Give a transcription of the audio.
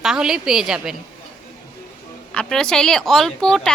তাহলেই পেয়ে যাবেন। আপনারা চাইলে অল্প।